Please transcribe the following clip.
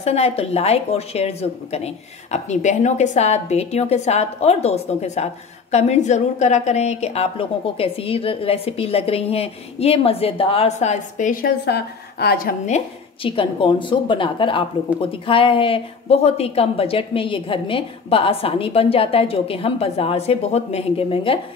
पसंद आए तो लाइक और शेयर ज़रूर करें अपनी बहनों के साथ, बेटियों के साथ और दोस्तों के साथ। कमेंट ज़रूर करा करें कि आप लोगों को कैसी रेसिपी लग रही हैं। ये मज़ेदार सा स्पेशल सा आज हमने chicken corn soup बनाकर आप लोगों को दिखाया है। बहुत ही कम बजट में ये घर में बआसानी बन जाता है, जो कि हम बाज़ार से बहुत महंगे महंगे।